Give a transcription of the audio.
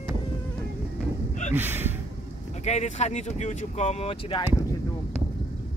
Oké, dit gaat niet op YouTube komen wat je daar doet, zit doen.